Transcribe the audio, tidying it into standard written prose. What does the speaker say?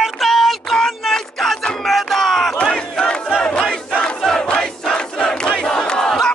हड़ताल कौन है इसका जिम्मेदार?